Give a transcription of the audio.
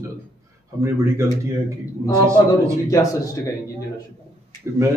हमने बड़ी गलतियां की। आप अगर उनकी क्या सजेस्ट करेंगे लीडरशिप को? मैं।